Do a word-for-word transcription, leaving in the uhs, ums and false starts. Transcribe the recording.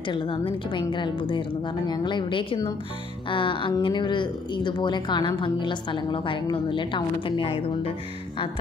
ഉള്ളത്. അന്ന് എനിക്ക് ഭയങ്കര അത്ഭുതമായിരുന്നു. കാരണം ഞങ്ങൾ എവിടേക്കൊന്നും അങ്ങനെ ഒരു ഇതുപോലെ കാണാൻ ഭംഗിയുള്ള സ്ഥലങ്ങളോ കാര്യങ്ങളോ ഒന്നുമില്ല. ടൗണിൽ തന്നെ ആയതുകൊണ്ട് അത്ര.